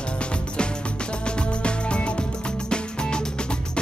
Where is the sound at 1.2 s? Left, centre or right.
Left.